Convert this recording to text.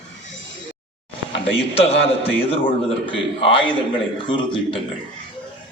அந்த யுத்த காலத்தை எதிர்கொள்வதற்கு ஆயுதங்களை கூர்தீட்டுங்கள்.